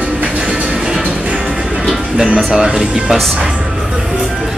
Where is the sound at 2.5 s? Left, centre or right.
Centre.